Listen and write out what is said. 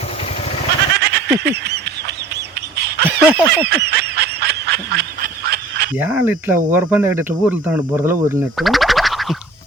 యాళ్ళు ఇట్లా ఊరపంది ఇట్లా ఊర్లుతాడు బురదలో ఊరినట్టు.